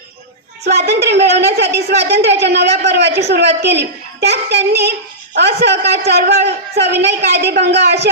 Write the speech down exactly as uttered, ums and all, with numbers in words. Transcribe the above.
स्वातंत्र्य मिळवण्यासाठी स्वातंत्र्याच्या नव्या पर्वाची सुरुवात केली. त्यात त्यांनी असहकार चळवळ, सविनय कायदेभंग असे.